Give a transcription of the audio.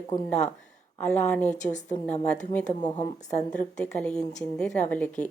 లేకుండా అలానే చూస్తున్న మధుమిత మొహం సంతృప్తి కలిగించింది రవళికి.